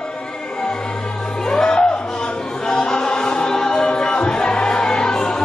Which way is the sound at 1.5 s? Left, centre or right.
Centre.